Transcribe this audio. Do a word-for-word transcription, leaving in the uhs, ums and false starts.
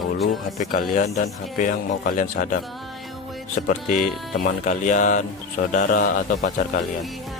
Dahulu H P kalian dan H P yang mau kalian sadap, seperti teman kalian, saudara, atau pacar kalian.